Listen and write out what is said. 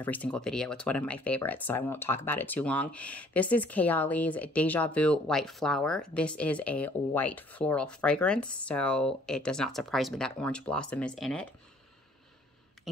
Every single video. It's one of my favorites, so I won't talk about it too long. This is Kayali's Deja Vu White Flower. This is a white floral fragrance, so it does not surprise me that orange blossom is in it.